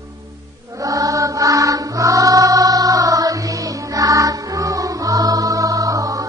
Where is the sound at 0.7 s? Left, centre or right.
Right.